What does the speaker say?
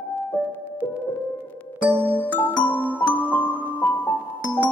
(no speech)